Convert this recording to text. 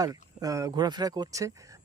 ঘোরাফেরা করছে।